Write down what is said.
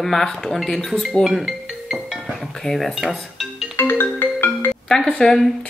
Gemacht und den Fußboden. Okay, wer ist das? Dankeschön.